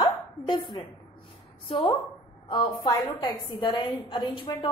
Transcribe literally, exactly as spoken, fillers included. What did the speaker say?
Different. So uh, phyllotaxy, the arrangement of